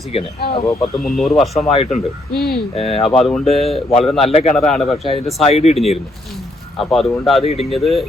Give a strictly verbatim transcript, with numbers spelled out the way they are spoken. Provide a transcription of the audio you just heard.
അപ്പോൾ പത്ത് മുന്നൂറ് വർഷമായിട്ടുണ്ട്. ഉം. ഏഹ് അപ്പൊ അതുകൊണ്ട് വളരെ നല്ല കിണറാണ്. പക്ഷെ അതിന്റെ സൈഡ് ഇടിഞ്ഞിരുന്നു. അപ്പൊ അതുകൊണ്ട് അത് ഇടിഞ്ഞത്.